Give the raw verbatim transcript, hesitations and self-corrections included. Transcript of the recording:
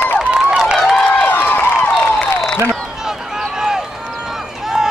Number